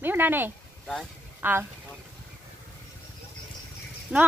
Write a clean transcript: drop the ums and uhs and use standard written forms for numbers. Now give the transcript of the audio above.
Miếu đây nè. Đây. Ờ. Nó.